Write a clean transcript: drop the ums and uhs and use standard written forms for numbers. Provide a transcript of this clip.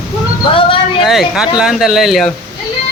એ ખાટલા અંદર લઈ લે હાલ.